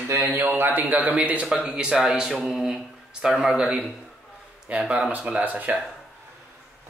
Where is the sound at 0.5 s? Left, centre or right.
Right.